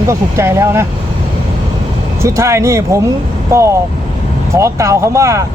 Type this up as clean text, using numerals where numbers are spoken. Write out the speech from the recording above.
ก็สุขใจแล้วนะ สุดท้ายนี่ผมก็ ขอกล่าวคำว่า